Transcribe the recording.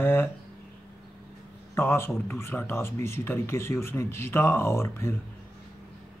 है टॉस और दूसरा टॉस भी इसी तरीके से उसने जीता और फिर।